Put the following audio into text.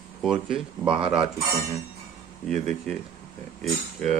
फोड़ के बाहर आ चुके हैं। ये देखिए, एक।